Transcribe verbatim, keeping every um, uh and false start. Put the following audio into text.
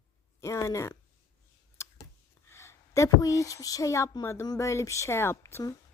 Yani depoyu hiçbir şey yapmadım. Böyle bir şey yaptım.